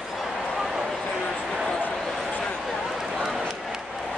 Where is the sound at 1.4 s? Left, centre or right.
Centre.